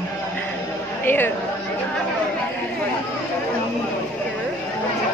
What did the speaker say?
Ayo.